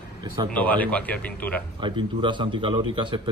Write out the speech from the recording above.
Exacto. No vale cualquier pintura. Hay pinturas anticalóricas.